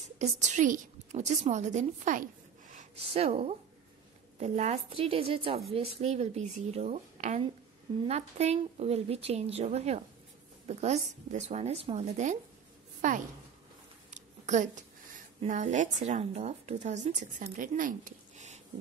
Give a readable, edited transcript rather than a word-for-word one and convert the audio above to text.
Is 3, which is smaller than 5. So the last three digits obviously will be 0 and nothing will be changed over here because this one is smaller than 5. Good. Now let's round off 2690.